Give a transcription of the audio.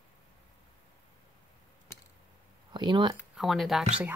Oh, you know what? I wanted to actually